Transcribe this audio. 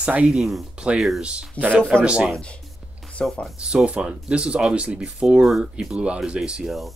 Exciting players that I've ever seen. Watch. So fun. So fun. This is obviously before he blew out his ACL.